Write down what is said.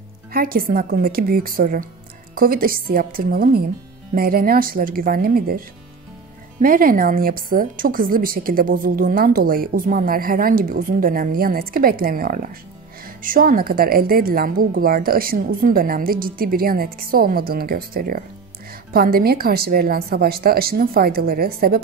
Herkesin aklındaki büyük soru. Covid aşısı yaptırmalı mıyım? mRNA aşıları güvenli midir? mRNA'nın yapısı çok hızlı bir şekilde bozulduğundan dolayı uzmanlar herhangi bir uzun dönemli yan etki beklemiyorlar. Şu ana kadar elde edilen bulgularda aşının uzun dönemde ciddi bir yan etkisi olmadığını gösteriyor. Pandemiye karşı verilen savaşta aşının faydaları sebep